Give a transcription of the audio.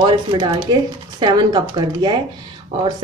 और इसमें डाल के 7 कप कर दिया है। और।